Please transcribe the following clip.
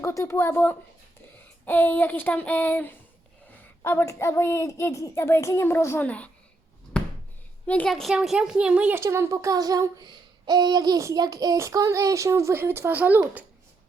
Typu, albo jakieś tam albo jedzenie mrożone. Więc jak się zamkniemy, jeszcze wam pokażę, skąd się wytwarza lód.